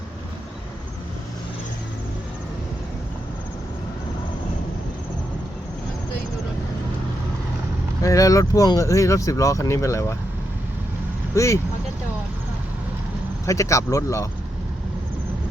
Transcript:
ตัวเองดูรถ เฮ้ยแล้วรถพ่วงเฮ้ยรถ10 ล้อคันนี้เป็นไรวะ เฮ้ย เขาจะจอด เขาจะกลับรถเหรอ?